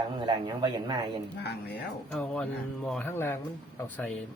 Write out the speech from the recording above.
ล้างมือล้างหยังบ่เย็นมาเย็น ล้างแล้ว เอาอันหม้อทางล่างมันเอาใส่